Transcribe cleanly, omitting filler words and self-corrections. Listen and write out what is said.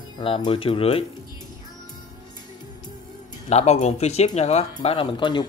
là 10,5 triệu, đã bao gồm phí ship nha các bác. Bác nào mình có nhu